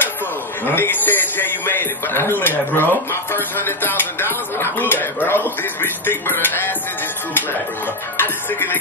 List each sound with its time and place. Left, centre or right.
0.7 s speech: left
8.2 s speech: left